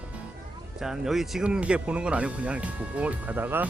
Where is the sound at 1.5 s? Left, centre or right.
Right.